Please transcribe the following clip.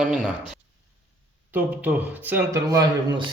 Ламінат. Тобто центр лаги в нас.